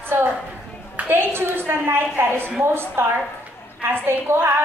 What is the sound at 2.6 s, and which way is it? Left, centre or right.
A woman's voice, right.